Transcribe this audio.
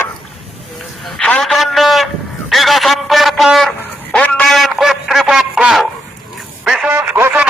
সৌজন্যে দীঘা শঙ্করপুর উন্নয়ন কর্তৃপক্ষ। বিশেষ ঘোষণা।